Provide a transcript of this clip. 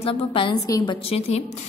मतलब पेरेंट्स के एक बच्चे थे।